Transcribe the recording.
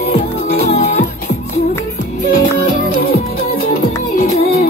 조금 서툴러도 눈 감아줘, baby.